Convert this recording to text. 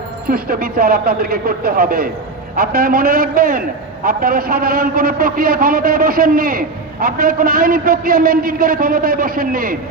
সুষ্ঠু বিচার আপনাদেরকে করতে হবে। আপনারা মনে রাখবেন, আপনারা সাধারণ কোন প্রক্রিয়া ক্ষমতায় বসেননি, আপনারা কোন আইনি প্রক্রিয়া মেনটেন করে ক্ষমতায় বসেননি।